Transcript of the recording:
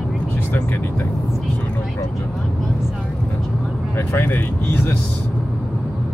System can detect, so no problem. I find that it eases.